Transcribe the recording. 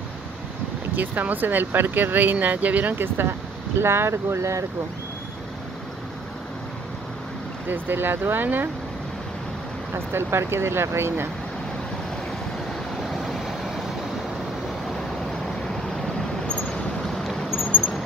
Aquí estamos en el Parque Reina. Ya vieron que está largo, largo. Desde la aduana hasta el Parque de la Reina.